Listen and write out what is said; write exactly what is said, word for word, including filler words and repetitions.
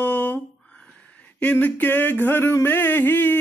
इनके घर में ही।